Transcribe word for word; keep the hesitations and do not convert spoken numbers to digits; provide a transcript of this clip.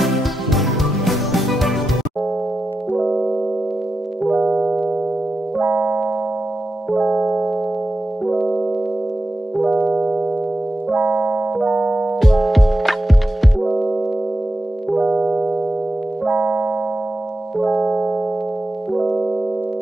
(no speech)